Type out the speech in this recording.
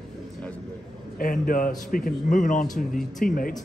As a big. And moving on to the teammates.